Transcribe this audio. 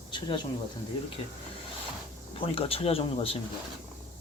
철야 종류 같은데 이렇게 보니까 철야 종류 같습니다.